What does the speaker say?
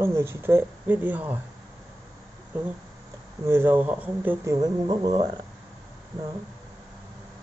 Là người trí tuệ, biết đi hỏi, đúng không? Người giàu họ không tiêu tiền cách ngu ngốc đâu các bạn ạ. Đó.